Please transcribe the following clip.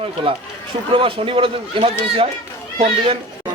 খোলা। শুক্রবার শনিবার যদি এমার্জেন্সি হয় ফোন দিবেন।